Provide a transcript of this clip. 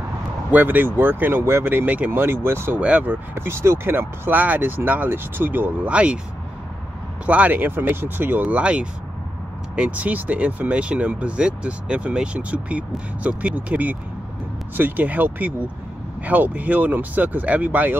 Wherever they working or wherever they making money whatsoever, if you still can apply this knowledge to your life, apply the information to your life, and teach the information and present this information to people so you can help people help heal themselves, because everybody else.